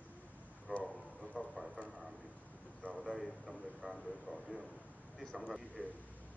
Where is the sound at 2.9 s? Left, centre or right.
Centre.